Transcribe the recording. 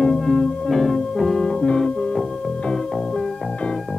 (no speech)